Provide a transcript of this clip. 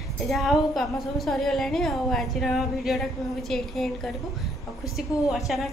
ଯାହା ହଉ, କାମ ସବୁ ସରିଗଲାଣି। ଆଉ ଆଜିର ଭିଡ଼ିଓଟାକୁ ଭାବୁଛି ଏଇଠି ଏଣ୍ଡ କରିବୁ। ଆଉ ଖୁସିକୁ ଅଚାନକ।